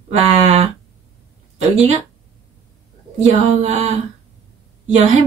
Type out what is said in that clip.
Và tự nhiên á, giờ thấy.